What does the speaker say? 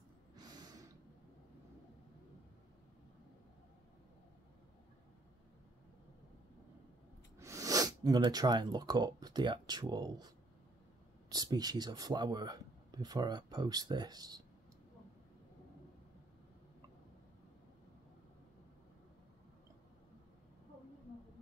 I'm going to try and look up the actual species of flower before I post this.